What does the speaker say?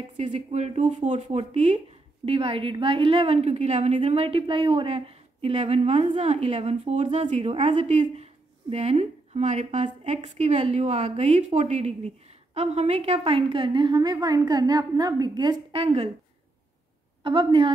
X is equal to 440 divided by 11, क्योंकि 11 इधर multiply हो रहा है, 11 1 ज़ा 11 4 ज़ा 0 as it is. Then हमारे पास x की वैल्यू आ गई 40 डिग्री। अब हमें क्या फाइंड करना है, हमें फाइंड करना है अपना बिगेस्ट एंगल। अब आप ध्यान